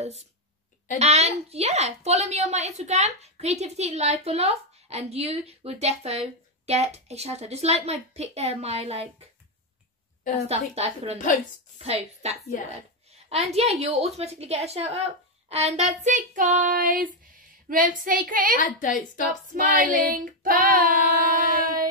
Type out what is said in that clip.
And yeah, follow me on my Instagram, Creativity Life Full Of, and you will defo get a shout out. Just like my stuff that I put on the posts. Post, that's the word. And yeah, you'll automatically get a shout out. And that's it, guys. Remember to stay creative and don't stop smiling. Bye.